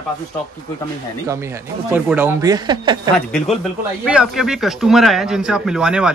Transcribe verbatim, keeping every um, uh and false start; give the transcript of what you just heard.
पास में स्टॉक की कोई कमी है नहीं। कमी है नहीं, ऊपर गोडाउन भी है। हाँ जी बिल्कुल बिल्कुल आइए। अभी आपके अभी कस्टमर आए हैं जिनसे आप मिलवाने वाले।